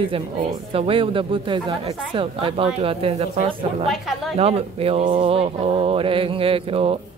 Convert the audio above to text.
Them all. The way of the Buddha is excelled. I vow to attain the path of life. Namu Myoho Renge Kyo.